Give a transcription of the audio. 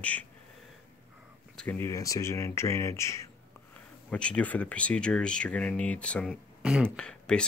It's going to need an incision and drainage. What you do for the procedures, you're going to need some basic.